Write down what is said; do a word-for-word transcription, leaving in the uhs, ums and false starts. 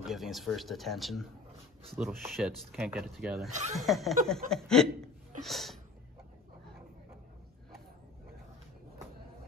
Giving his first attention. These little shits can't get it together.